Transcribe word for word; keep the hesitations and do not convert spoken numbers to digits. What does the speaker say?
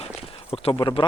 Октобер.